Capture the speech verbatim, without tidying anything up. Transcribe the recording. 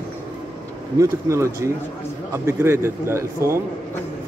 New technology upgraded لل foam.